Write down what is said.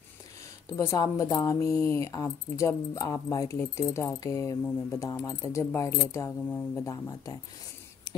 तो बस आप बादाम ही, आप जब आप बाइट लेते हो तो आपके मुंह में बादाम आता है, जब बाइट लेते हो आपके मुंह में बादाम आता है।